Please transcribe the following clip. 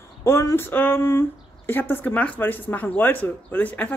Und ich habe das gemacht, weil ich das machen wollte, weil ich einfach